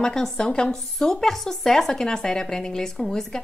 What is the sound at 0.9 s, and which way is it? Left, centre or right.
A woman's voice, centre.